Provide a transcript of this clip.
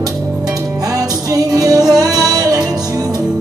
I'd string your heart like a jewel.